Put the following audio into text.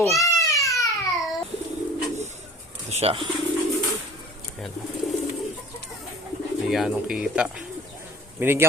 Ito siya. Ayan. Hindi ganong kita. Binigyan